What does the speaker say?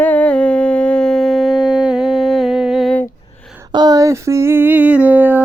আয় ফিরে।